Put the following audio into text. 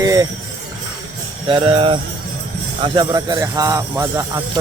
तर अशा प्रकारे हा माझा आजचा.